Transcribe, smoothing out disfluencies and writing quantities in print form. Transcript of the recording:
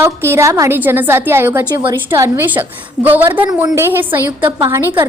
Carrom आणि जनजाती आयोगाचे वरिष्ठ अन्वेषक गोवर्धन मुंडे हे संयुक्त पाहणी.